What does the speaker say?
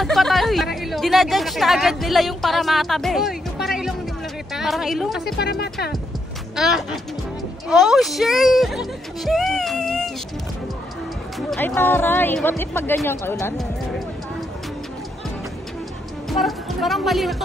Pa tayo eh. Dinajudge na agad nila yung Parramatta, be. Uy, yung para ilong hindi mo nakita. Parang ilong. Kasi Parramatta. Ah! Oh, shit! Sheesh! Ay, taray. What if magganyan ka ulan? Parang baliw to.